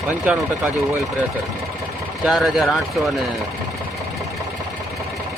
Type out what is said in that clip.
95% જેવું oil pressure છે. 4800 અને.